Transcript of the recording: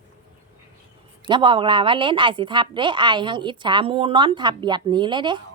อย่าบอกบักหล่าว่าเลน อ้ายสิทับเด้ อ้ายหังอิจฉาหมู่นอนทับเบียดหนีเลยเด้